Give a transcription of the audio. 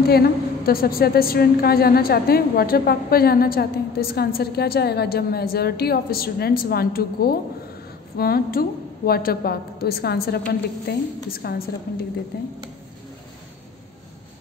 थे ना, तो सबसे ज़्यादा स्टूडेंट कहाँ जाना चाहते हैं? वाटर पार्क पर जाना चाहते हैं। तो इसका आंसर क्या जाएगा? जब majority of students want to go to water park. तो इसका आंसर अपन लिखते हैं, इसका आंसर अपन लिख देते हैं।